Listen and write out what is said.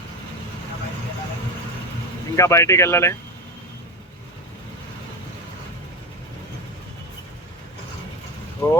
ఇంకా బయటికి వెళ్ళలే. ఓ.